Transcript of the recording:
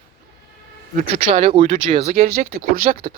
Uçuçale uydu cihazı gelecekti, kuracaktık.